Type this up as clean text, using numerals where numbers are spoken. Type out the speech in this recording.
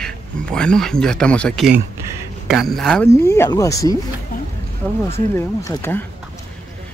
Bueno, ya estamos aquí en Canani, algo así. Algo así le vemos acá.